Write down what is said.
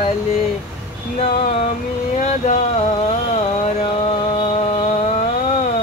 नामी अधारा।